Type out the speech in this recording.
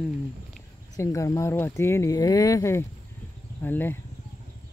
Singer Maruati a ni e hei ale.